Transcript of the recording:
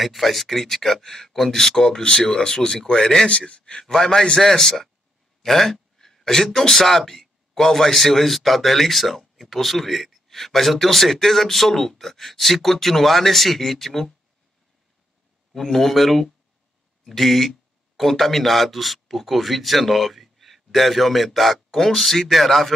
A gente faz crítica quando descobre as suas incoerências, vai mais essa, né? A gente não sabe qual vai ser o resultado da eleição em Poço Verde. Mas eu tenho certeza absoluta, se continuar nesse ritmo, o número de contaminados por Covid-19 deve aumentar consideravelmente.